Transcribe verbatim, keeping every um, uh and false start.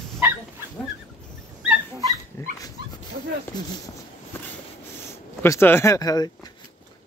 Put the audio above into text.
कस्तो?